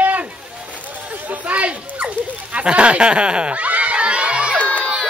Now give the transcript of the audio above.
Atay! Atay!